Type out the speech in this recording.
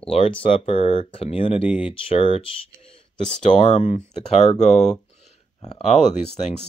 Lord's Supper, community, church, the storm, the cargo, all of these things.